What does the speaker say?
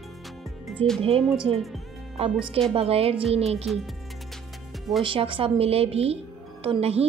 ज़िद है मुझे अब उसके बग़ैर जीने की, वो शख्स अब मिले भी तो नहीं।